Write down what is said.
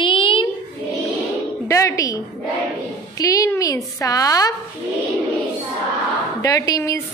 Clean, dirty. Clean means साफ, dirty means.